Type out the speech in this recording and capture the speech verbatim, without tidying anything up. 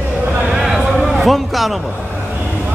Vamos, caramba.